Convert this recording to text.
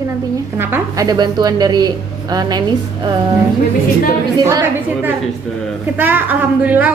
Nantinya? Kenapa? Ada bantuan dari nannies, babysitter. Babysitter. Kita alhamdulillah.